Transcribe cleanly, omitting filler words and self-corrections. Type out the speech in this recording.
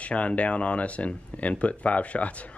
Shine down on us and put 5 shots.